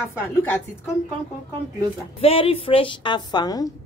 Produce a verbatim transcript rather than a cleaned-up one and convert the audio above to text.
Afang. Look at it. Come, come, come, come closer. Very fresh afang.